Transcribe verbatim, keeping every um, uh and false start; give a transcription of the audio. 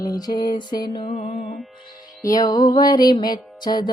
చేసెను. ఎవ్వరి మెచ్చ.